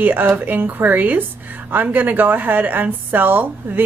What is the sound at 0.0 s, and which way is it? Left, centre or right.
A woman's voice, right.